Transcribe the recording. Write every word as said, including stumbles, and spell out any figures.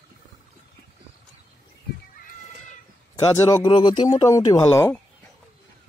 কাজের অগ্রগতি মোটামুটি ভালো।